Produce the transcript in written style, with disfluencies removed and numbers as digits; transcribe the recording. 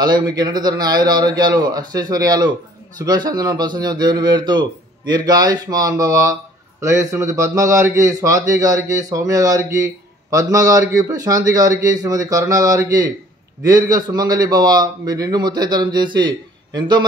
అలాగే మీకు ఎన్నటి తరని ఆయుర ఆరోగ్యాలు, అష్టైశ్వర్యాలు, సుఖశాంతులను ప్రసంగం దేవుని వేడుతూ దీర్ఘాయుష్మాన్ భవ. అలాగే శ్రీమతి పద్మ గారికి, స్వాతి గారికి, సౌమ్య గారికి, పద్మ గారికి, ప్రశాంతి గారికి, శ్రీమతి కరుణ గారికి దీర్ఘ సుమంగళి భవ. మీరు నిండు ముత్తైతనం చేసి ఎంతో.